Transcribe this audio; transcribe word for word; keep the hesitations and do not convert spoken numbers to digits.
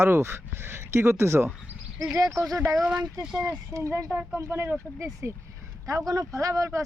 মারুফ, কি করতেছো? যে কচু ডাগো ভাঙতেছে, সিনজেন্টার কোম্পানির ওষুধ দিচ্ছি, তাও কোনো ফলাফল।